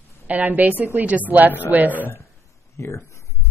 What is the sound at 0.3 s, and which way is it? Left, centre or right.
A woman's voice, right.